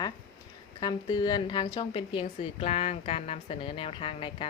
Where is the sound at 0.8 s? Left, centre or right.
Centre.